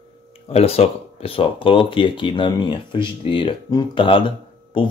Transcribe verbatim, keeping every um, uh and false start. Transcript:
Olha só, pessoal, coloquei aqui na minha frigideira untada por